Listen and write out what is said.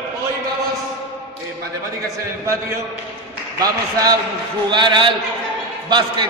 Hoy vamos, en Matemáticas en el Patio, vamos a jugar al básquet.